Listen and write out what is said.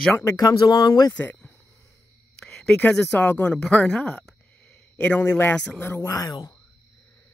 Junk that comes along with it. Because it's all going to burn up. It only lasts a little while.